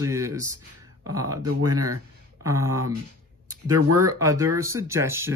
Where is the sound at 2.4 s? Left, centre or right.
Centre.